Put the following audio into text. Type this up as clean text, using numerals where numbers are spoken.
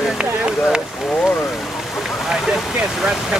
So boring. All right, yes, you can. So right.